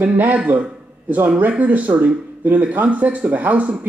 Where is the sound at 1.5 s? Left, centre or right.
Right.